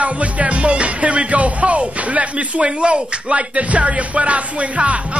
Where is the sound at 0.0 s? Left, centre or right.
Right.